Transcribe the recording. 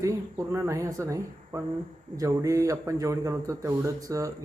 ती पूर्ण नाही असं नाही, पण जेवढी आपण जेवण केलं होतं तेवढंच.